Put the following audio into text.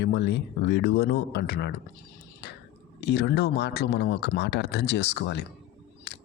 మిమ్మల్ని విడువను అంటున్నాడు. ఈ రెండవ మాటలో మనం ఒక మాట అర్థం చేసుకోవాలి.